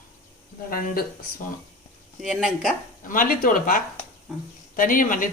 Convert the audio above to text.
இந்த 2 ஸ்பூன். இது என்னங்கக்கா? மல்லித்தூளுப்பா, தனியாக மல்லி.